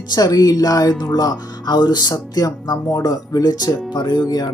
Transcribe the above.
തിരിച്ചറിയില്ല എന്നുള്ള ആ ഒരു സത്യം നമ്മോട് വിളിച്ച് പറയുകയാണ്.